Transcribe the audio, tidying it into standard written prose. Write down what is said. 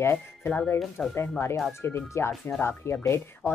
है। फिलहाल गाइस हम चलते हैं हमारे आज के दिन की आठवीं और आखिरी अपडेट। और।